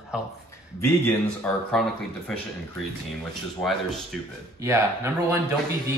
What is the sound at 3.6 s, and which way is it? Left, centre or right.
Speech, centre.